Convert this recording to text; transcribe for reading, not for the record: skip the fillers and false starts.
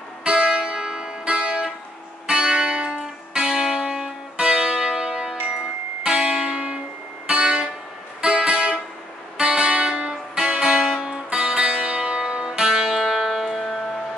(no speech)